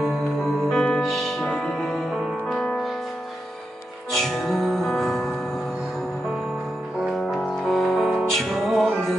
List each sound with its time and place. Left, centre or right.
0.7 s music: centre
4.1 s music: centre
7.0 s music: centre